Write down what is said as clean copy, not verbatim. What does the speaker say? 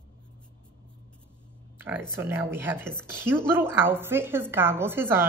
All right, so now we have his cute little outfit, his goggles, his